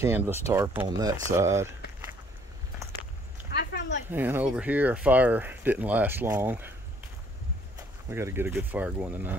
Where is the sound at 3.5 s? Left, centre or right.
Left.